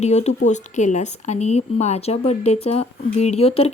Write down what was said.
Video तू post केलास आणि माझ्या बड्डेचा व्हिडिओ तर.